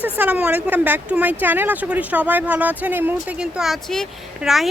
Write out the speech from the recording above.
আসসালামু আলাইকুম, back to my channel. আশা করি সবাই ভালো আছেন। এই মুহূর্তে কিন্তু আছি রাহিম।